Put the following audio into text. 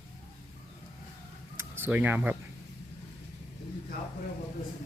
สวยงามครับ